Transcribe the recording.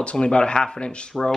It's only about a half an inch throw.